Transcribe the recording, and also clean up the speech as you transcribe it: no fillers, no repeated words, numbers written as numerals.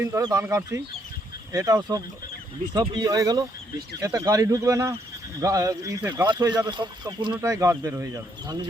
দিন ধরে ধান কাটছি, এটাও সব সব হয়ে গেল। এতে গাড়ি ঢুকবে না, ইসে গাছ হয়ে যাবে, সব সম্পূর্ণটাই গাছ বের হয়ে যাবে।